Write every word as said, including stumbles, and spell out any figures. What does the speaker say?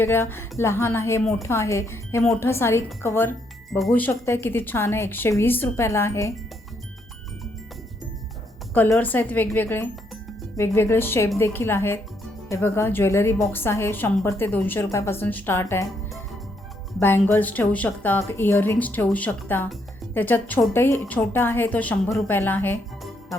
वेगळ्या लहान आहे, मोठं आहे. हे मोठं साडी कवर बघू शकताय किती छान आहे, एकशे वीस रुपयाला आहे. कलर्स आहेत वेगवेगळे, वेगवेगळे शेप देखील आहेत. हे बघा, ज्वेलरी बॉक्स आहे, शंभर ते दोनशे रुपयापासून स्टार्ट आहे. बँगल्स ठेवू शकता, इयरिंग्स ठेवू शकता. त्याच्यात छोटंही छोटा आहे तो शंभर रुपयाला आहे. हा.